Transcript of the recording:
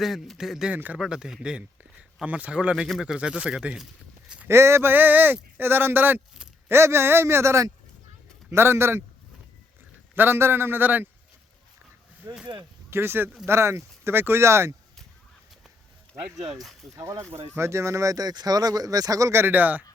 দেখেন দেখেন কারবারটা দেখেন দেখেন, আমার ছাগলটা নাকি কেমনে করে যাইতেছে গা দেখেন। এ ভাই, এ এ এ দাঁড়ান দাঁড়ান, এ মিয়া, এ মিয়া দাঁড়ান দাঁড়ান দাঁড়ান দাঁড়ান দাঁড়ান, আপনি দাঁড়ান, কি হয়েছে দাঁড়ান। তো ভাই কই যান? ভাই যে মানে ভাই তো ছাগল, ভাই ছাগল গাড়িটা।